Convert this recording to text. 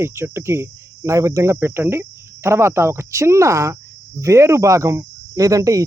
ఈ చెట్టుకి నైవేద్యంగా పెట్టండి. తర్వాత ఒక చిన్న వేరు భాగం లేదంటే ఈ